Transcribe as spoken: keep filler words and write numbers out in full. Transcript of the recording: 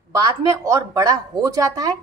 बाद में और बड़ा हो जाता है।